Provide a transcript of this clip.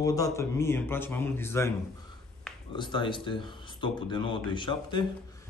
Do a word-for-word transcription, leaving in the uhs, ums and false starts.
Odată mie îmi place mai mult designul. Ăsta este stopul de nouă doi șapte.